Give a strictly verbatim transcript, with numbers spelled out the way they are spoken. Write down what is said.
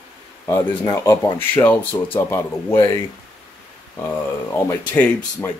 Uh, is now up on shelves, so it's up out of the way. Uh, all my tapes, my